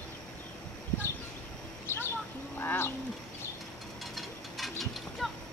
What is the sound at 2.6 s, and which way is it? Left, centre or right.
Bird, left.